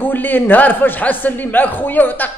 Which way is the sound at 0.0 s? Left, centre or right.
Left.